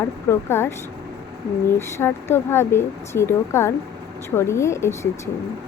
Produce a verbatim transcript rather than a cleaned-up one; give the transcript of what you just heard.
প্রকাশ নিঃস্বার্থভাবে চিরকাল ছড়িয়ে এসেছেন।